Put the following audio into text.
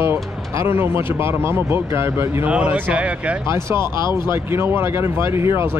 I don't know much about them. I'm a boat guy, but you know what? I was like, you know what? I got invited here. I was like,